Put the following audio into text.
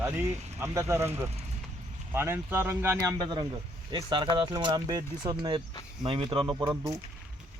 आणि आंब्याचा रंग, पाण्यांचा रंग आणि आंब्याचा रंग एक सारखाच असल्यामुळे आंबे दिसत नाहीत नाही मित्रांनो, परंतु.